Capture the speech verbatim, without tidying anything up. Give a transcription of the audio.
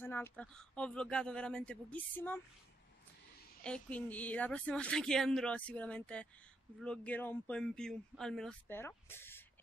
In alta ho vloggato veramente pochissimo e quindi la prossima volta che andrò sicuramente vloggerò un po' in più, almeno spero.